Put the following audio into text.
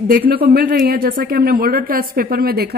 देखने को मिल रही हैं, जैसा कि हमने model test paper में देखा।